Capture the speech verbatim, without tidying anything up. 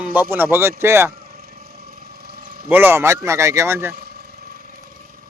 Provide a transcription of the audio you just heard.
બાપુના ભગત છે. બોલો મહાત્મા, કાંઈ કહેવાનું છે?